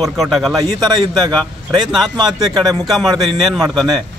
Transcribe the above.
Workout ಆಗಲ್ಲ. ಈ ಥರ ಇದ್ದಾಗ ರೈತನ ಆತ್ಮಹತ್ಯೆ ಕಡೆ ಮುಖ ಮಾಡಿದ್ರೆ ಇನ್ನೇನು ಮಾಡ್ತಾನೆ?